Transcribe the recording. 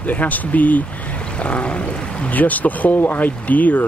It has to be just the whole idea.